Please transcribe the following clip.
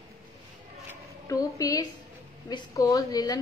2 piece viscose linen.